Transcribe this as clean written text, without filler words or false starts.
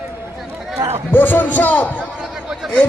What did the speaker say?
বসুন সব।